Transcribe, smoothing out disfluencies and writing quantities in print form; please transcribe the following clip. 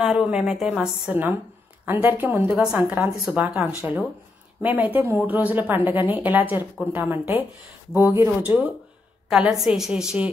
మేమైతే మస్తున్నాం. అందరికీ ముందుగా సంక్రాంతి శుభాకాంక్షలు. మేమైతే 3 రోజుల పండుగని ఎలా జరుపుకుంటామంటే, భోగి రోజు కలర్స్ వేసేసి.